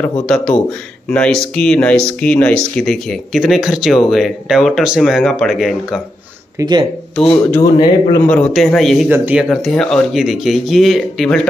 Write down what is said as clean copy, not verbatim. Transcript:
होता तो ना इसकी ना इसकी ना इसकी, देखिए कितने खर्चे हो गए, डाइवर्टर से महंगा पड़ गया इनका, ठीक है। तो जो नए प्लम्बर होते हैं ना यही गलतियां करते हैं। और ये देखिए ये टेबल।